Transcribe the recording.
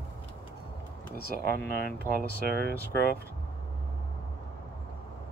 There's an unknown Pilosocereus graft.